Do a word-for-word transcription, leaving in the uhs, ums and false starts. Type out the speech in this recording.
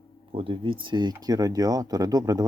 Подивіться, які радіатори. Добре, давайте.